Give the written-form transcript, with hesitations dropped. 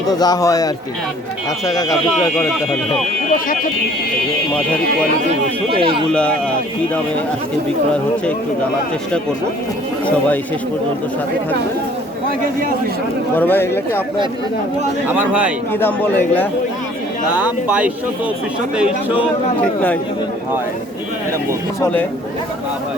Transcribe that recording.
তো যা হয় আর কি। আচ্ছা কাকা, বিক্রয় করেন তাহলে। এই যে মাঝারি কোয়ালিটির রসুন, এইগুলা কি দামে আজকে বিক্রয় হচ্ছে একটু জানার চেষ্টা করব। সবাই শেষ পর্যন্ত সাথে থাকবেন। বড় ভাই, এগুলা কি আপনার? আমার ভাই। কি দাম বলে এগুলা? দাম 2200, 2400, 2300। ঠিক নাই। হয়, এরকম বলে। না ভাই।